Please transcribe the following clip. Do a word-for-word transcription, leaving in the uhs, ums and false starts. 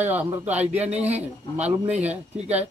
हमरा तो आइडिया नहीं है, मालूम नहीं है, ठीक है।